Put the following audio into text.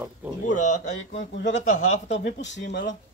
Um buraco. Aí quando joga a tarrafa, tá bem por cima, ela.